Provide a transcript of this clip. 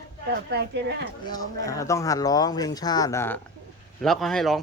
ต่อไปจะหัดร้องแล้ว ต้องหัดร้องเพลงชาติอ่ะ แล้วก็ให้ร้อง